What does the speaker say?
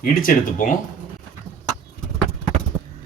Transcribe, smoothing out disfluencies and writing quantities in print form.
இடிச்சு எடுத்துப்போம்.